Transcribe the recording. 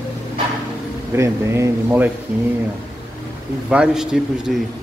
Grendene, molequinha, tem vários tipos de